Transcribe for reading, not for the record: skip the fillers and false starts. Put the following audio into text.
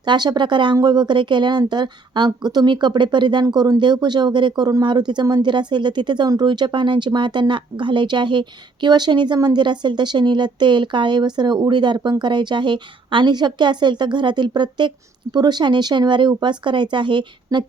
तर अशा प्रकारे आंघोळ वगैरे केल्यानंतर तुम्ही कपडे परिधान करून देवपूजा वगैरे करून मारुतीचं मंदिर असेल तर तिथे जाऊन रुईच्या पानांची माळ त्यांना घालायची आहे किंवा शनीचं मंदिर असेल तर शनीला तेल, काळे वस्त्र, उडीद अर्पण करायचे आहे. आणि शक्य असेल तर घरातील प्रत्येक पुरुषाने शनिवारी उपवास करायचा आहे. नक्की.